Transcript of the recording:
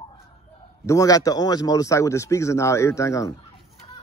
The one got the orange motorcycle with the speakers and all, everything on it.